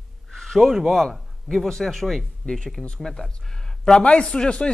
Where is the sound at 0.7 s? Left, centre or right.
Centre.